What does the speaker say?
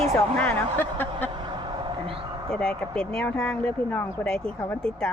25เนาะ จะได้ก็เป็นแนวทางเด้อพี่น้องผู้ใดที่เขามาติดตาม